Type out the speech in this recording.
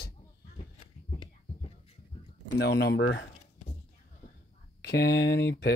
No number. Kenny Pickett.